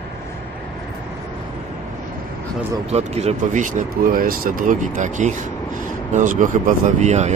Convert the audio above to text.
Chodzą plotki, że po Wiśle pływa jeszcze drugi taki. No już go chyba zawijają.